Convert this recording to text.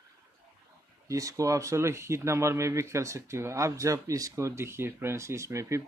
इसको आप solo hit number में भी खेल सकते हो। आप जब इसको देखिए फ्रेंड्स, इसमें।